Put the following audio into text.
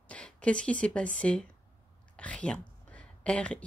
Qu'est-ce qui s'est passé? Rien. R-I-E-N.